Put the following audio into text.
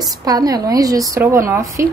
Panelões de estrogonofe.